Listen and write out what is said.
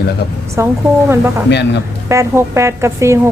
นี่แหละครับ สองคู่มันบ่ค่ะ แม่นครับ 868 กับ